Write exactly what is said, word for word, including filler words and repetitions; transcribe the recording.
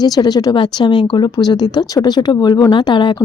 যে ছোট ছোট বাচ্চা মেয়েগুলো পুজো দিত, ছোট ছোট বলবো না, তারা এখন।